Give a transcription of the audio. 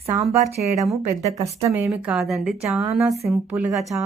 సాంబార్ చేయడము పెద్ద కష్టమేమి కాదండి, చాలా సింపుల్గా.